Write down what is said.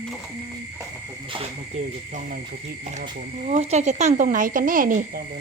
ผมมาเจอกับช่องในโพธินะครับผม โอ้เจ้าจะตั้งตรงไหนกันแน่นี่ ตั้งตรง